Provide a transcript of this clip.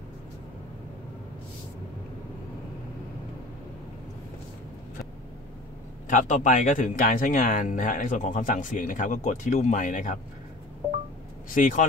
ครับต่อไปก็ถึงการใช้งานนะฮะในส่วนของคำสั่งเสียงนะครับ ก็กดที่รูปไมค์นะครับ ซีคอน